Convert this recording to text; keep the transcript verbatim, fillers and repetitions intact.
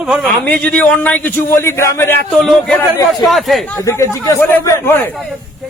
আমি যদি অন্যায় কিছু বলি, গ্রামের এত লোক এরা দেখছে। আছে। এদেরকে জিজ্ঞেস করবেন। ভরে।